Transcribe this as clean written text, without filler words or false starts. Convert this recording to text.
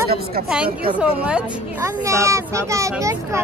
Thank you so much. और मैं भी।